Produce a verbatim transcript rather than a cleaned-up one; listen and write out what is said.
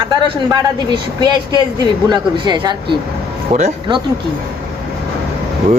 আদা রসুন বাটা দিবি, পেঁয়াজ টেয়াজ দিবি, বুনা করবি, শেষ। আর কি? পরে নতুন কি?